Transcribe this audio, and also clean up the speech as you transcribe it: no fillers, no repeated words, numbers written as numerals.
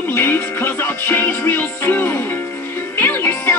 Leaves, 'cause I'll change real soon. Feel yourself.